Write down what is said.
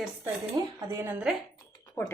ಸೇರಿಸ್ತಾ ಇದ್ದೀನಿ. ಅದೇನೆಂದರೆ.